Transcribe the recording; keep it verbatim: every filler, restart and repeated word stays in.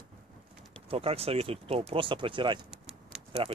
Кто как советует, кто просто протирать тряпочкой.